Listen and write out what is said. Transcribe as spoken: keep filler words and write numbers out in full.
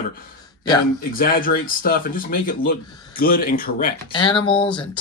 Yeah. And exaggerate stuff and just make it look good and correct. Animals and